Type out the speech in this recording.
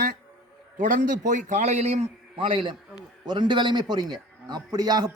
தொடர்ந்து போய் காலையிலையும் மாலையிலும் ஒரு 2 வேளையுமே போறீங்க. அப்படியாக.